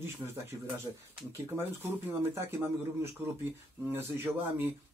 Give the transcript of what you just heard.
Że tak się wyrażę, kilkoma. Więc kurupi mamy takie, mamy również kurupi z ziołami.